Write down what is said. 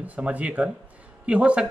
समझिए कल कि हो सकता।